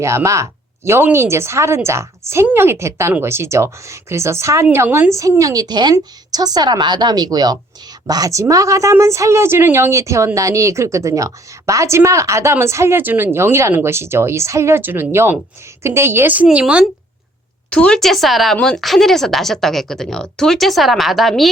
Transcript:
말미암아 영이 이제 사는 자, 생명이 됐다는 것이죠. 그래서 산영은 생명이 된 첫사람 아담이고요. 마지막 아담은 살려주는 영이 되었나니 그랬거든요. 마지막 아담은 살려주는 영이라는 것이죠. 이 살려주는 영. 근데 예수님은 둘째 사람은 하늘에서 나셨다고 했거든요. 둘째 사람 아담이.